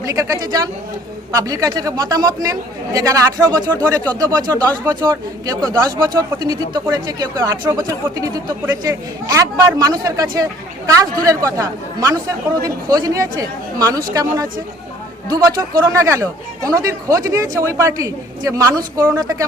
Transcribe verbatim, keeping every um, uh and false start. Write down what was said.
পাবলিকের কাছে যান, পাবলিকের কাছে মতামত নেন যে যারা আঠেরো বছর ধরে, চোদ্দো বছর, দশ বছর, কেউ কেউ দশ বছর প্রতিনিধিত্ব করেছে, কেউ কেউ আঠেরো বছর প্রতিনিধিত্ব করেছে, একবার মানুষের কাছে কাজ দূরের কথা, মানুষের কোনোদিন খোঁজ নিয়েছে মানুষ কেমন আছে? দু বছর করোনা গেল, কোনোদিন খোঁজ নিয়েছে ওই পার্টি যে মানুষ করোনাতে কেমন?